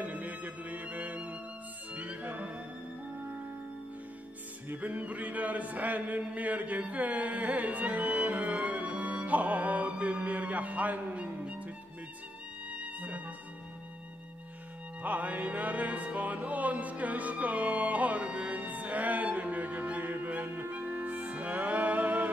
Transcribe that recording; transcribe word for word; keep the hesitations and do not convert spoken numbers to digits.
מיר געבליבן זיבן. זיבן ברידער זענען מיר געוועזן, האבן מיר געהאנדלט מיט זעקס. איינער איז פון אונז געשטארבן, זענען מיר געבליבן.